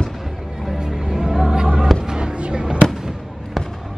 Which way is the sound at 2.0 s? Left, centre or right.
Right.